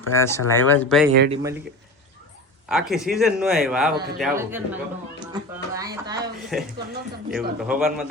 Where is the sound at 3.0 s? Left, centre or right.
Centre.